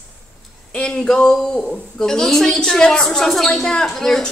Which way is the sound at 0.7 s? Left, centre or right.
Centre.